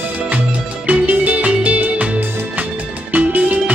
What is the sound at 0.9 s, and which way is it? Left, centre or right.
Music, right.